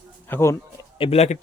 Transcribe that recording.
এখন এই ব্ল্যাকেট।